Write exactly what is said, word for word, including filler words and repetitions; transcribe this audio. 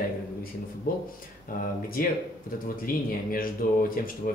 Играют в агрессивный футбол. Где вот эта вот линия между тем, чтобы